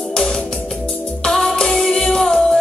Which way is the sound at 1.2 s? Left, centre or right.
Centre.